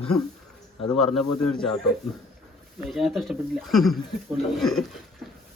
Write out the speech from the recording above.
അത് പറഞ്ഞപ്പോ ഒരു ചാട്ടം. വൈശാഖത്തെ ഇഷ്ടപ്പെട്ടില്ല പുള്ളി.